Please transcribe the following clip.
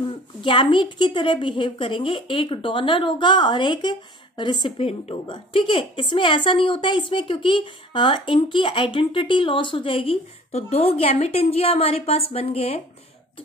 Gamete की तरह behave करेंगे, एक डोनर होगा और एक रिसिपिएंट होगा, ठीक है। इसमें ऐसा नहीं होता है, इसमें क्योंकि इनकी आइडेंटिटी लॉस हो जाएगी, तो दो गैमेटेंजिया हमारे पास बन गए हैं।